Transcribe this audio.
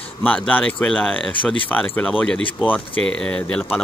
Ma soddisfare quella voglia di sport che della pallavolo.